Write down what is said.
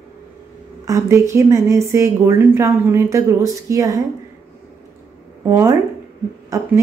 आप देखिए, मैंने इसे गोल्डन ब्राउन होने तक रोस्ट किया है और अपने।